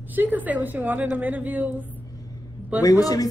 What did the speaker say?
She could say what she wanted in them interviews. But wait, what she be